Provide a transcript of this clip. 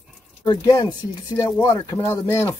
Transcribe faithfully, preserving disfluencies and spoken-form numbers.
Again, so you can see that water coming out of the manifold.